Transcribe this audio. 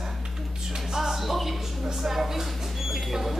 Ou tu restes ici? Ah, ok, je me suis appelée, j'ai dit téléphone.